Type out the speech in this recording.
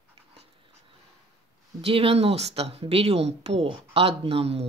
90 берем по одному.